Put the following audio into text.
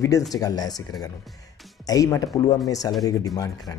Evidence ටිකක් ලෑස්ති කරගන්න ඕනේ. ඇයි මට පුළුවන් මේ සැලරි එක ඩිමාන්ඩ් කරන්න?